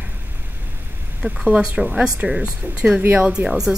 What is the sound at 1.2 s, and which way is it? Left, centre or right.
Speech, right.